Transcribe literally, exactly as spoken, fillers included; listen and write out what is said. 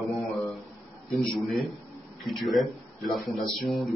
Avons euh, une journée culturelle de la Fondation du